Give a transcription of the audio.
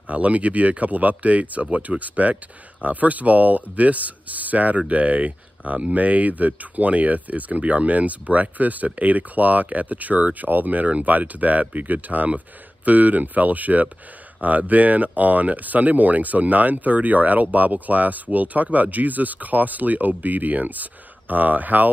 Let me give you a couple of updates of what to expect. First of all, this Saturday, May the 20th, is going to be our men's breakfast at 8 o'clock at the church. All the men are invited to that. Be a good time of food and fellowship. Then on Sunday morning, so 9:30, our adult Bible class, we'll talk about Jesus' costly obedience, how